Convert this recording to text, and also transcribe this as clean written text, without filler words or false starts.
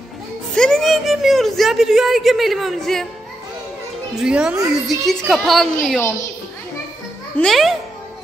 Seni niye gömüyoruz ya? Bir Rüyayı gömelim önce. Rüyanın yüzü hiç kapanmıyor. Ne?